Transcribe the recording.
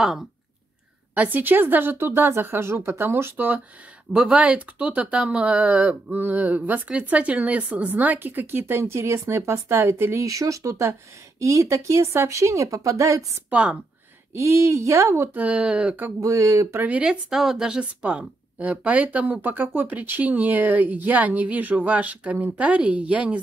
А сейчас даже туда захожу, потому что бывает, кто-то там восклицательные знаки какие-то интересные поставит или еще что-то. И такие сообщения попадают в спам. И я вот как бы проверять стала даже спам. Поэтому по какой причине я не вижу ваши комментарии, я не